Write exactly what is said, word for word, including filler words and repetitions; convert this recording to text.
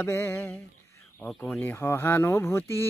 অকণি সহানুভূতি।